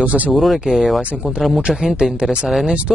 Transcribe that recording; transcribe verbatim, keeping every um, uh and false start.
Os aseguro de que vais a encontrar mucha gente interesada en esto.